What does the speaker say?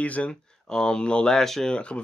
Season. Last year, a couple